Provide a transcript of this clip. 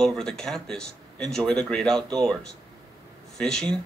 Over the campus, enjoy the great outdoors. Fishing,